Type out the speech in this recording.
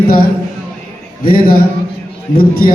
ವೇದ, ನೃತ್ಯ.